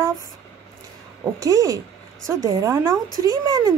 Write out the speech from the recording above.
Okay, so there are now three men in